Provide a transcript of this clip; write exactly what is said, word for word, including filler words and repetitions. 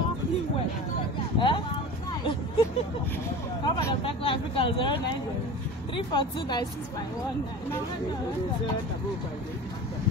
Eh? How about the Africa zero nine zero three four two nine six five one nine.